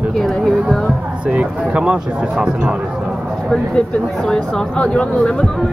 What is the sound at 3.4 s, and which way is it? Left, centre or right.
Speech, centre.